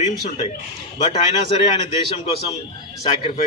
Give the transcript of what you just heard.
Dreams ఉంటాయి. But అయినా సరే ఆయన దేశం కోసం సాక్రిఫైస్.